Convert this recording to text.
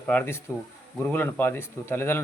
ప్రార్థిస్తూ, గురువులను ప్రార్థిస్తూ, తల్లిదండ్రులను.